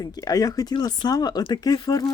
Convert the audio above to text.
А я хотіла саме отакий формат.